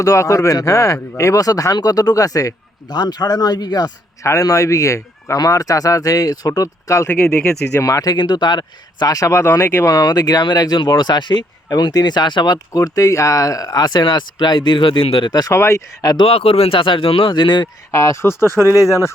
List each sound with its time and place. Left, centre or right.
0.0 s speech: left
4.2 s speech: left
8.1 s speech: left
12.7 s speech: left
15.5 s speech: left
16.7 s speech: left
17.9 s speech: left